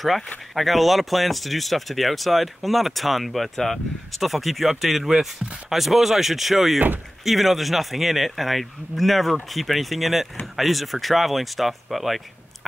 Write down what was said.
Truck. I got a lot of plans to do stuff to the outside. Well, not a ton, but stuff I'll keep you updated with. I suppose I should show you, even though there's nothing in it, and I never keep anything in it. I use it for traveling stuff, but like,